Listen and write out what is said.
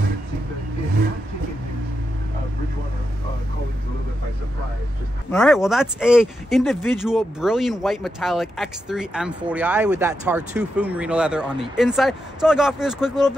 All right, well, that's a individual brilliant white metallic X3 M40i with that Tartufo Merino leather on the inside. That's all I got for this quick little